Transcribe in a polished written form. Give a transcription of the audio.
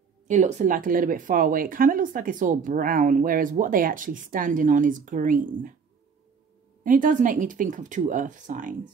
It looks like a little bit far away. It kind of looks like it's all brown, whereas what they're actually standing on is green. And it does make me think of two earth signs.